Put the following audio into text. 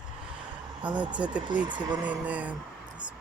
Але це теплиці, вони не.